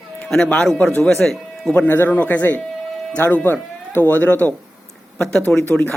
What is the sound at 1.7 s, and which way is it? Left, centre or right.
Speech, left.